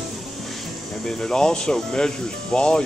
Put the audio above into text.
And then it also measures volume.